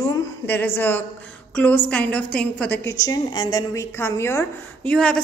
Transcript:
Room, there is a close kind of thing for the kitchen, and then we come here. You have a